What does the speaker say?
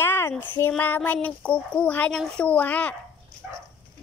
Yan, si mama nagkukuha ng suha.